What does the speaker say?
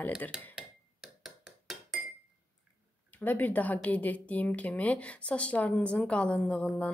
Və bir daha qeyd etdiyim kimi, saçlarınızın qalınlığından